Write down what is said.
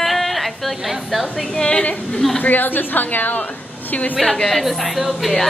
I feel like myself again. Brielle just hung out. She was so good. She was so good. Yeah.